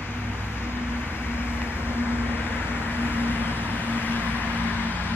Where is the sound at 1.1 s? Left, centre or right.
Left.